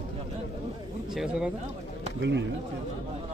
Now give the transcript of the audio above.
Nechaga so'radi? Bilmayman.